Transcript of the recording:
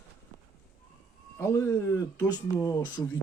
Але точно, що від.